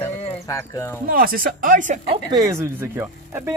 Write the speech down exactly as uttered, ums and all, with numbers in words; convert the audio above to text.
Com facão. Nossa, isso, olha, isso, olha o peso disso aqui, ó. É bem